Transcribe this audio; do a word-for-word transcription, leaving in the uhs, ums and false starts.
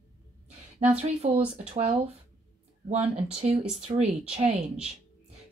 Now three fours are twelve, one and two is three, change.